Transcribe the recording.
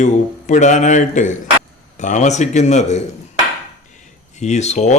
ഉപ്പിടാനായിട്ട് താമസിക്കുന്നത് ഈ.